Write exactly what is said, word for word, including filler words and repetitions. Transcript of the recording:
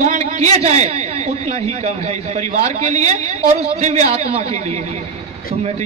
किए जाए उतना ही कम है इस परिवार के लिए और उस दिव्य आत्मा के लिए। तो मैं तो।